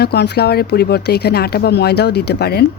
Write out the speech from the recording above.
কর্নফ্লাওয়ারের পরিবর্তে এখানে আটা বা ময়দাও দিতে পারেন।